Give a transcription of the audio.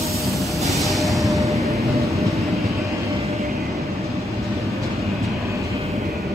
(no speech)